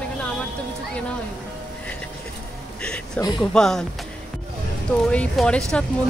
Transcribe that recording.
এখানে আমার তো কিছু কেনা হয়নি। সব কপাল। তো এই পরেশনাথ মন্দির।